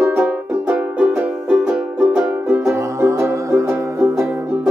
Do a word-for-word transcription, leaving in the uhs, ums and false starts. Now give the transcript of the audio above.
I'm